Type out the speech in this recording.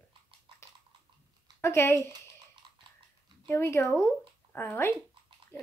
Okay, here we go. Alright.